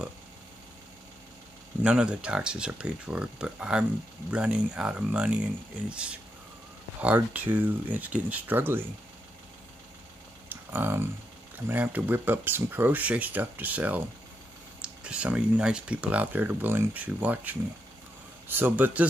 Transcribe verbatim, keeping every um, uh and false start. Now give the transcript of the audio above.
None of the taxes are paid for, but I'm running out of money and it's hard to, it's getting struggling. Um, I'm gonna have to whip up some crochet stuff to sell to some of you nice people out there that are willing to watch me. So, but this